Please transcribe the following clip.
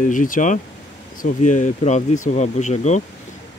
Życia, Słowie Prawdy, Słowa Bożego.